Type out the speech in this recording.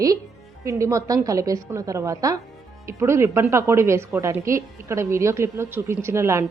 పిండి మొత్తం కలిపేసుకున్న తర్వాత ఇప్పుడు రిబ్బన్ పకోడీ వేసుకోవడానికి ఇక్కడ వీడియో క్లిప్లో చూపించిన.